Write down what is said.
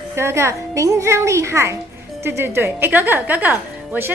哥哥，您真厉害！对对对，哎，哥哥哥哥，我现。